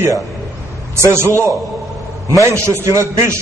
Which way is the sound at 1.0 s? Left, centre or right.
Right.